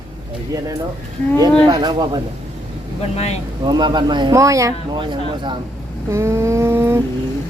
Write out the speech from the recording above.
ไปเฮียนแน่เนาะเฮียนอยู่บ้านเฮาบ่เพิ่นน่ะ บ้านไม้ บ่มาบ้านใหม่ มอยัง มหยังมสาม อืม อืม